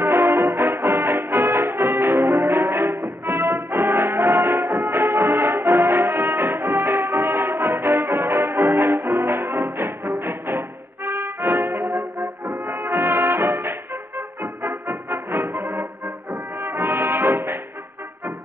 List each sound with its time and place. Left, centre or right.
0.0 s music: right
11.1 s brass instrument: right